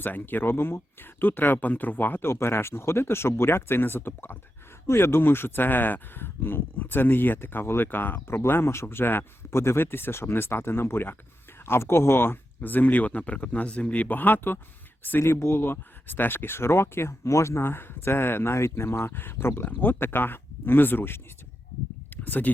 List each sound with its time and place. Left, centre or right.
0.0 s speech: left
2.2 s speech: left
8.3 s speech: left
9.5 s speech: left
12.6 s speech: left
15.3 s speech: left
19.6 s speech: left
22.1 s a sound: left